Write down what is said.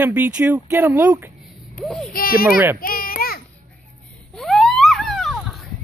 Him beat you. Get him, Luke. Give him a rib. Get him.